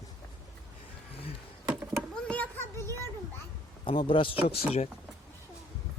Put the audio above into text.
Bunu yapabiliyorum ben. Ama burası çok sıcak.